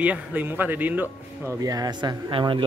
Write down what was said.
Lebih murah dari di Indo. Luar biasa. Emang di